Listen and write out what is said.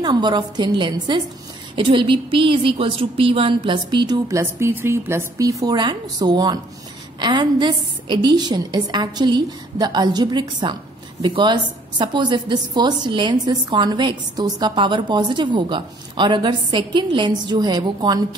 Number of thin lenses, it will be P is equals to P1 plus P2 plus P3 plus P4 and so on. And this addition is actually the algebraic sum, because suppose if this first lens is convex तो उसका power positive होगा, और अगर second lens जो है वो